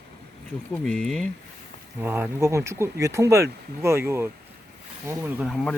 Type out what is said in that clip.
쭈꾸미. 와, 누가 보면 쭈꾸미, 이거 통발 누가 이거 쭈꾸미는 그냥 한 마리.